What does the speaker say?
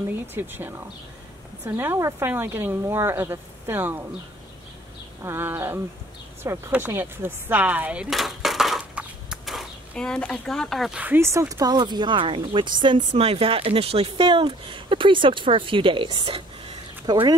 The YouTube channel. So now we're finally getting more of a film, sort of pushing it to the side. And I've got our pre-soaked ball of yarn, which since my vat initially failed, it pre-soaked for a few days. But we're gonna